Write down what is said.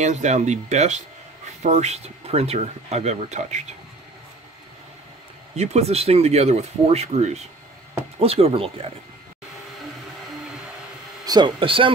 Hands down, the best first printer I've ever touched. You put this thing together with 4 screws. Let's go over and look at it. So, assembly.